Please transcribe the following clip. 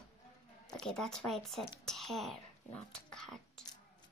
Okay, that's why it said tear, not cut.